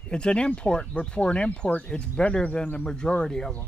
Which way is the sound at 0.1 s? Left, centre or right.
Centre.